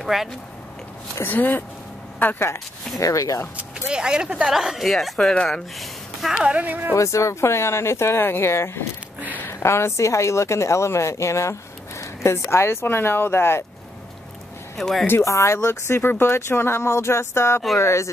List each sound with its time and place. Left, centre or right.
0.0 s speech: centre
1.3 s speech: left
3.1 s speech: left
3.9 s speech: centre
4.5 s speech: centre
5.5 s a sound: centre
6.3 s speech: centre
6.6 s speech: right
7.0 s speech: left
8.2 s a woman's voice: left
14.8 s speech: centre
15.2 s speech: left
17.7 s a woman's voice: left